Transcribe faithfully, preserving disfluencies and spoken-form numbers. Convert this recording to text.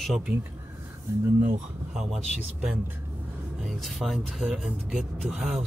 Shopping. I don't know how much she spent. I need to find her and get to house.